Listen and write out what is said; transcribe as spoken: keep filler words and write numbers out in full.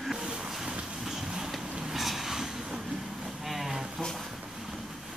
えーっと。